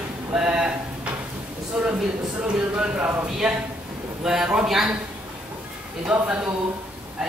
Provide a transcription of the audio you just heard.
وأسلوب اللغة العربية. ورابعا إضافة.